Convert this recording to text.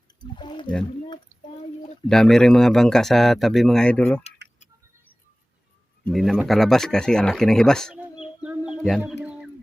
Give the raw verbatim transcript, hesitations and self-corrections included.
Yan. Dami rin mga bangka sa tabi, mga idol, oh. Hindi na makalabas kasi ang laki ng hibas. Yan.